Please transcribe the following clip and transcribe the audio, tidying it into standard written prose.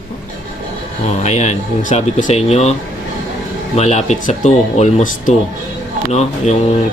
Oh, ayan. Yung sabi ko sa inyo, malapit sa 2, almost 2, no? Yung